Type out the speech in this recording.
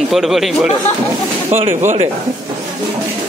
போடு போடு போடு போடு போடு.